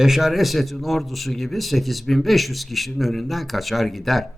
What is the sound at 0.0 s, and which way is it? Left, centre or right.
Speech, centre.